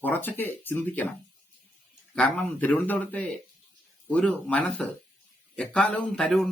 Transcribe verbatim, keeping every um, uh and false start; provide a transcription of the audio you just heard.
കുറച്ചൊക്കെ ചിന്തിക്കണം. കാരണം തിരുവനന്തപുരത്തെ ഒരു മനസ്സ് എക്കാലവും തരൂർ.